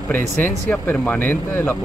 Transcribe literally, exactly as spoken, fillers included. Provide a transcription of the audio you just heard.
Presencia permanente de la